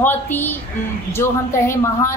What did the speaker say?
बहुत ही जो हम कहें महान।